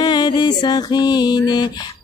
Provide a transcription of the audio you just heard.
सखी ने।